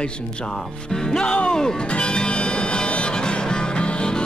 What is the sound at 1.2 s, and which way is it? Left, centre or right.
Music, left.